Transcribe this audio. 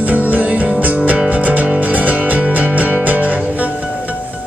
Late.